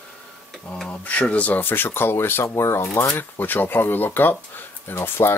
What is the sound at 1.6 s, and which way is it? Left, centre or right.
Speech, left.